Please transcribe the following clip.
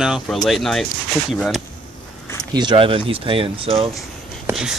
Now for a late night cookie run. He's driving, he's paying, so.